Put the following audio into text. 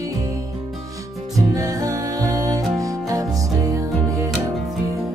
For tonight, I will stay on here with you.